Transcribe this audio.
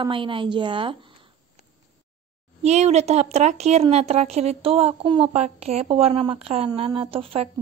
Samain aja. Yeay, udah tahap terakhir. Nah, terakhir itu aku mau pakai pewarna makanan atau fake.